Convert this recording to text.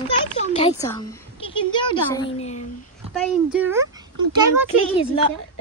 Kijk dan. Kijk dan. Kijk een deur dan. Bij een deur. En kijk wat klik je het.